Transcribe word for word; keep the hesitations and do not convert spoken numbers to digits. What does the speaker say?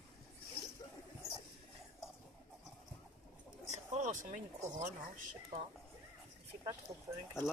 Ça pourrait ressembler à une couronne, hein, je sais pas. Ça fait pas trop punk.